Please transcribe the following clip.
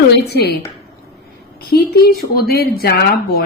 রয়েছে। ক্ষিতীশ ওদের যা।